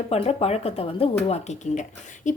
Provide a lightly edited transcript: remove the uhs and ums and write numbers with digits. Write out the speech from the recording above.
பண்ணுற பழக்கத்தை வந்து உருவாக்கிக்கிங்க.